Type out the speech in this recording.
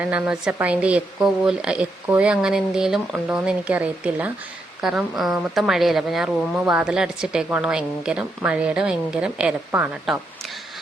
എന്നാന്ന് വെച്ചാൽ അപ്പം അതിന്റെ എക്കോ പോലെ എക്കോയോ അങ്ങനെ എന്തെങ്കിലും ഉണ്ടോയെന്ന് എനിക്കറിയത്തില്ല. കാരണം മൊത്തം മഴയല്ലേ. അപ്പോൾ ഞാൻ റൂം വാതിലടച്ചിട്ടേക്കുവാണ്. ഭയങ്കര മഴയുടെ ഭയങ്കര എരപ്പാണ് കേട്ടോ.